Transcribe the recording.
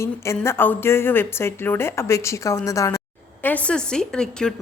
എന്ന ഔദ്യോഗിക വെബ്സൈറ്റിലൂടെ അപേക്ഷിക്കാവുന്നതാണ്. SSC recruitment.